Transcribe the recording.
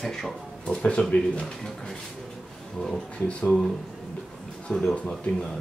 Pet shop. Oh, pet shop did it. Yeah, correct. Oh, okay, so there was nothing.